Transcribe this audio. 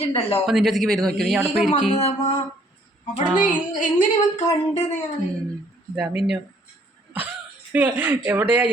ഉണ്ടല്ലോ. അപ്പൊ നിന്റെ അടുത്തേക്ക് വരും നോക്കി, നീ അവിടെ പോയി ഇരിക്കി. അവിടുന്ന് എങ്ങനെ ഇവൻ കണ്ടത് ഞാൻ? ഇതാ മിന്നു എവിടെയാ?